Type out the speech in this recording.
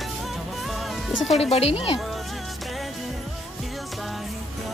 इसे थोड़ी बड़ी नहीं है?